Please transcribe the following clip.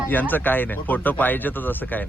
यांचं काही नाही, फोटो पाहिजेतच असं काय.